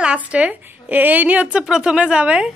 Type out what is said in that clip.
লাস্টে, এই নিয়ে হচ্ছে প্রথমে যাবে।